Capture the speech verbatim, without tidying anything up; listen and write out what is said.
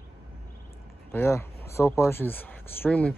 But yeah, so far she's extremely